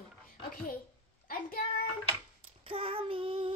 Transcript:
Okay, I'm done. Coming.